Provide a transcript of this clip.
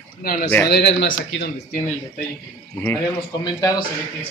No, no es madera, es más aquí donde tiene el detalle que habíamos comentado, se ve que es.